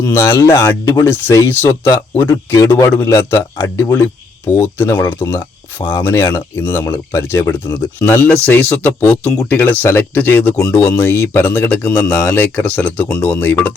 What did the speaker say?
നല്ല അടിപൊളി സൈസൊത്ത ഒരു കേടുപാടുമില്ലാത്ത അടിപൊളി പോത്തിനെ വളർത്തുന്ന ഫാമിനെയാണ് ഇന്ന് നമ്മൾ പരിചയപ്പെടുത്തുന്നത്. നല്ല സൈസൊത്ത പോത്തും കുട്ടികളെ സെലക്ട് ചെയ്ത് കൊണ്ടുവന്ന് ഈ പരന്നു കിടക്കുന്ന 4 ഏക്കർ സ്ഥലത്ത് കൊണ്ടുവന്ന് ഇവിടെ.